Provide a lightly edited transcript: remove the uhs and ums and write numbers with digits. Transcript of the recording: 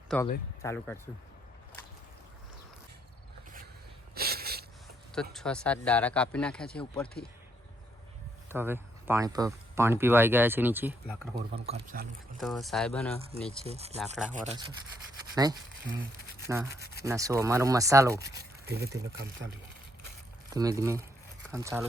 તો હવે ચાલુ કરશું. તો 6-7 ડારા કાપી નાખ્યા છે ઉપરથી. તો હવે પાણી પીવા આવી ગયા છે નીચે. લાકડા હોરવાનું કામ ચાલુ. તો સાહેબ ને નીચે લાકડા હોરે છે નહીં? ના ના, શું અમારો મસાલો. ધીમે ધીમે કામ ચાલુ. ધીમે ધીમે કામ ચાલુ.